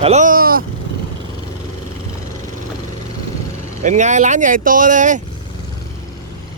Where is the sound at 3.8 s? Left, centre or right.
Right.